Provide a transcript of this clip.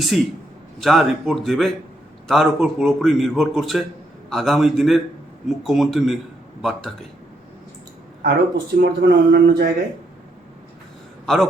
EC যা report দেবে তার উপর পুরোপুরি নির্ভর করছে আগামী দিনের মুখ্যমন্ত্রীর বার্তাকে। আরও পশ্চিম বর্ধমানের অন্যান্য জায়গায়? আরও।